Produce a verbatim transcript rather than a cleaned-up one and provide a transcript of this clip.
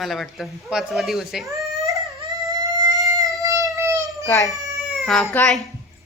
मला वाटतं पाचवा दिवस आहे. काय? हा, काय?